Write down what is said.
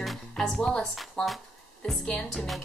As well as plump the skin to make